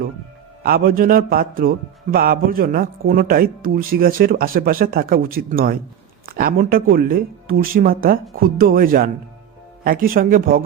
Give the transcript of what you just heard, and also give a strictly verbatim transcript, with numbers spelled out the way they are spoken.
আবর্জনার পাত্র বা আবর্জনা কোনোটাই তুলসী গাছের আশেপাশে থাকা উচিত নয়। এমনটা করলে তুলসী মাতা ক্ষুব্ধ হয়ে যান। একই সঙ্গে ভগ।